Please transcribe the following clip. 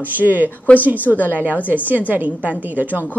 示，会迅速的来了解现在林班地的状况。